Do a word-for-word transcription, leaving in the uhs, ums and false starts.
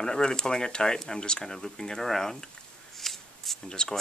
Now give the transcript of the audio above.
I'm not really pulling it tight, I'm just kind of looping it around and just going.